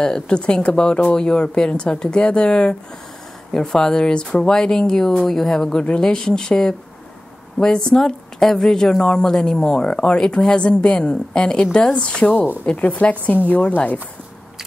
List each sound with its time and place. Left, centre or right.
0.0 s a woman's voice: centre
13.5 s speech: left